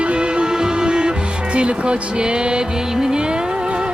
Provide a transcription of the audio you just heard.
Tylko ciebie i mnie.